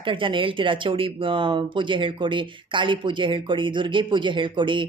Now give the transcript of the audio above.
ಸಾಕಷ್ಟು ಜನ ಹೇಳ್ತೀರಾ, ಚೌಡಿ ಪೂಜೆ ಹೇಳ್ಕೊಡಿ, ಕಾಳಿ ಪೂಜೆ ಹೇಳ್ಕೊಡಿ, ದುರ್ಗೆ ಪೂಜೆ ಹೇಳ್ಕೊಡಿ.